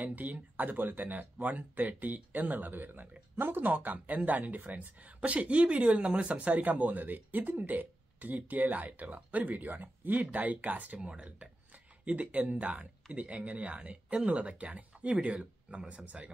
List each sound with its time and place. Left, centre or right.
0.0 s a woman's voice: right
3.6 s a woman's voice: right
11.0 s speech: right
12.0 s speech: right